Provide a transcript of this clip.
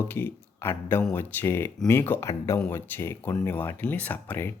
అడ్డం వచ్చే, మీకు అడ్డం వచ్చే కొన్ని వాటిని సపరేట్.